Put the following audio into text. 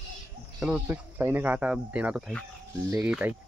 चलो दोस्तों, ताई ने कहा था अब देना तो था ही, ले गई ताई।